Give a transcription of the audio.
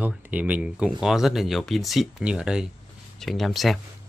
Thôi thì mình cũng có rất là nhiều pin xịn như ở đây cho anh em xem.